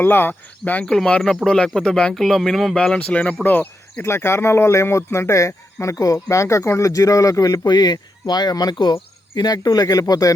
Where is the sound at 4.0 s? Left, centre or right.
Left.